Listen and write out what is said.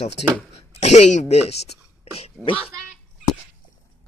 Too. He missed.